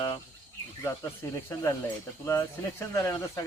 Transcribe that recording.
तुझं आता सिलेक्शन झालेलं आहे, तर तुला सिलेक्शन झाल्यानंतर सगळ्यात